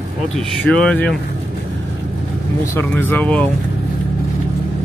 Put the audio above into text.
Вот еще один мусорный завал.